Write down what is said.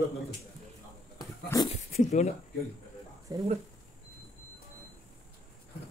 சரி விடு.